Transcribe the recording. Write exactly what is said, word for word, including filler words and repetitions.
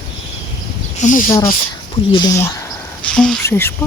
А ми зараз поїдемо у Шишпа.